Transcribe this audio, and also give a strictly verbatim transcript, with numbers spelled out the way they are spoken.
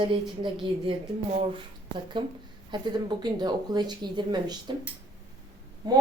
Eğitimde giydirdim mor takım. Ha dedim bugün de okula hiç giydirmemiştim. Mor.